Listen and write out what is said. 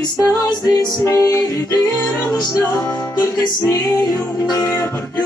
Весна здесь в мире, вера нужна, только с нею в небо.